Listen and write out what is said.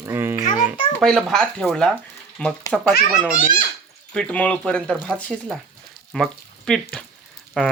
पहिलं भात ठेवला, मग चपाती बनवली. पीठ मळूपर्यंत भात शिजला, मग पीठ.